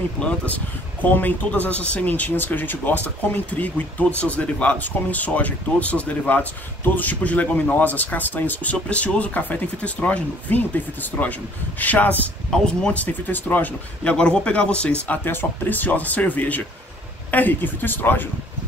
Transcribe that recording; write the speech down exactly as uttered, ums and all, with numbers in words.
Plantas, comem todas essas sementinhas que a gente gosta, comem trigo e todos os seus derivados, comem soja e todos os seus derivados, todos os tipos de leguminosas, castanhas. O seu precioso café tem fitoestrógeno, vinho tem fitoestrógeno, chás aos montes tem fitoestrógeno. E agora eu vou pegar vocês até a sua preciosa cerveja. É rica em fitoestrógeno.